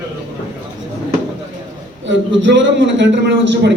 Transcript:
రుద్రవరం మన collector madam వచ్చినప్పుడు.